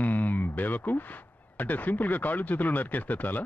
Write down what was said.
బేవకూఫ్ అంటే సింపుల్ గా కాళ్ళు చేతులు నరికేస్తే చాలా.